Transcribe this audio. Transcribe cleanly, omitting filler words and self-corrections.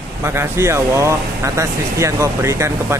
Makasih ya Allah atas rezeki yang Kau berikan kepada.